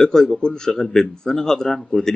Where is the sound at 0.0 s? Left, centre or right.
Centre.